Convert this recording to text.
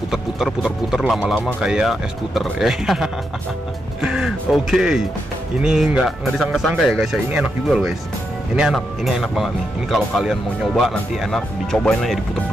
Puter-puter, puter-puter, lama-lama kayak es puter. Oke, ini nggak disangka-sangka ya guys ya. Ini enak juga loh guys. Ini enak banget nih. Ini kalau kalian mau nyoba nanti enak, dicobain aja, diputer.